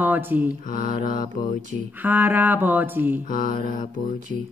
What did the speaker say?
할아버지, 할아버지, 할아버지.